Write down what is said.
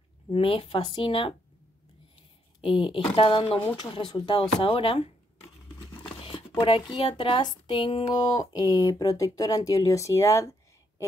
Me fascina. Está dando muchos resultados ahora. Por aquí atrás tengo protector antioleosidad.